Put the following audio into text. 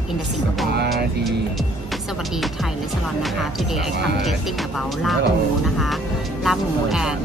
In the Singapore. สวัสดี สวัสดี Thai restaurant นะคะ Today I come tasting about ลาบหมูนะคะ ลาบหมู and